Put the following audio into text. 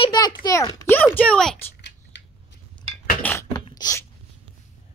Back there. You do it!